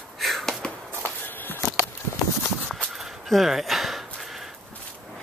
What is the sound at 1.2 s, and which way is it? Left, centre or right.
Walk, left.